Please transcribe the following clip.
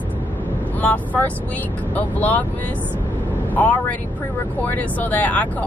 My first week of Vlogmas already pre-recorded so that I could